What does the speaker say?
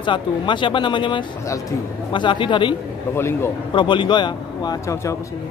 Satu. Mas siapa namanya, Mas? Mas Aldi. Mas Aldi dari Probolinggo. Probolinggo ya. Wah, jauh-jauh ke sini.